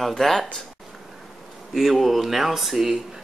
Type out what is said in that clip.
Have that, you will now see.